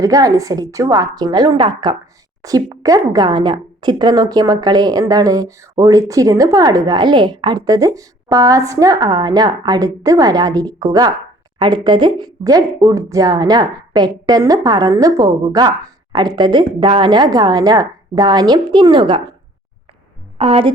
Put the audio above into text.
അനുസരിച്ച് വാക്യങ്ങൾ ഉണ്ടാക്കാം. ചിപ്കർ ഗാന. ചിത്രം നോക്കിയ മക്കളെ, എന്താണ്? ഒളിച്ചിരുന്ന് പാടുക അല്ലേ? അടുത്തത് പാസ്ന ആന, അടുത്ത് വരാതിരിക്കുക. അടുത്തത് ജഡ് ഉഡ്ജാന, പെട്ടെന്ന് പറന്നു പോവുക. അടുത്തത് ദാന ഗാന, ധാന്യം തിന്നുക. ആദ്യത്തെ.